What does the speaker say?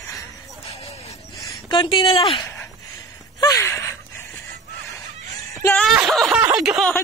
Konti na lang. Nakakapagod!